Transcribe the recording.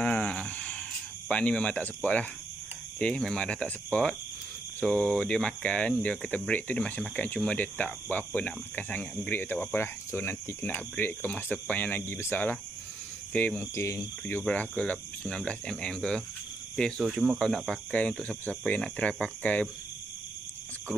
Pump ni memang tak support lah. Okay, memang dah tak support. So dia makan, dia kata brake tu dia masih makan, cuma dia tak berapa nak makan sangat, grip tak berapa lah. So nanti kena upgrade ke master pump yang lagi besar lah. Okay, mungkin 17 ke 19 mm ke. Okay, so cuma kalau nak pakai, untuk siapa-siapa yang nak try pakai skru.